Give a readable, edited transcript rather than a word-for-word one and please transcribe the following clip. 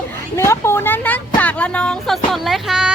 เนื้อปูแน่นๆจากระนองสดๆเลยค่ะ